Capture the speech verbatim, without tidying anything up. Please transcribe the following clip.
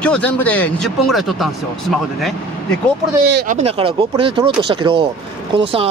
今日全部でにじゅっぽんぐらい撮ったんですよ、スマホでね。で、GoPro で雨だから GoPro で撮ろうとしたけど、このさ、